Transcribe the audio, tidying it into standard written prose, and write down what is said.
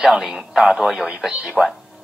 将领大多有一个习惯。